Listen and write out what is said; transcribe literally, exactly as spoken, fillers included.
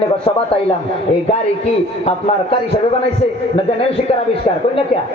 সবা তাইলাম, এই গাড়ি কি আপনার কারি হিসাবে বানাইছে না জেনারেল শিক্ষার আবিষ্কার? কই না?